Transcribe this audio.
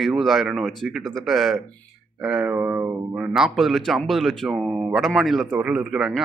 20,000ன்னு வச்சு கிட்டத்தட்ட 40 லட்சம் 50 லட்சம் வட மாநிலத்தவர்கள் இருக்கிறாங்க.